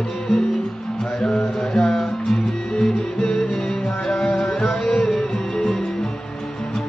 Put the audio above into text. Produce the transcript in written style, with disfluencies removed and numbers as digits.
Hara hara, hara hara.